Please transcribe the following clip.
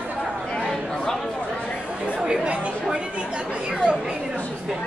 And so he went, he pointed, he got the arrow painted on his.